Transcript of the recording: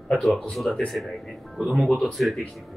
あとは子育て世代ね、子供ごと連れてきてくれ。